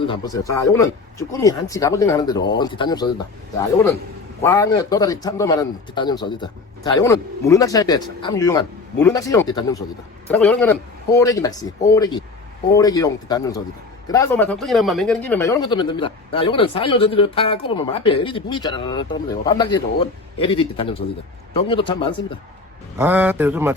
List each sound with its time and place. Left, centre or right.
0.1 s a man's voice: centre
4.4 s a man's voice: centre
23.0 s speech: centre